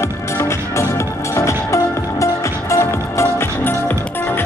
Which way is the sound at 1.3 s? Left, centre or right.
Left.